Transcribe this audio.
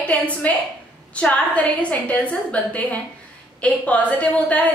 Tense में चार तरह के सेंटेंसेस बनते हैं। एक पॉजिटिव होता है।